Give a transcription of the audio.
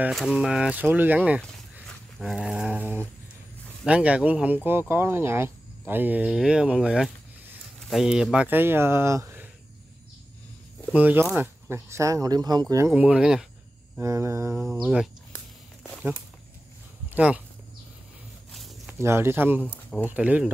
Thăm số lưới rắn nè. Đáng ra cũng không có nó nhại, tại vì mọi người ơi, tại vì ba cái mưa gió nè, sáng hồi đêm hôm còn vẫn còn mưa nè cả nhà. Mọi người thấy không? Giờ đi thăm. Ủa, tại lưới.